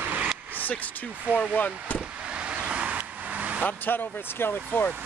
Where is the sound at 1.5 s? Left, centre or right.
Left.